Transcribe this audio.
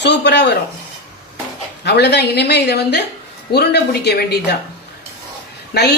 சூப்பராக வரும். அவ்வளோதான். இனிமேல் இதை வந்து உருண்டை பிடிக்க வேண்டியதுதான். நல்லா.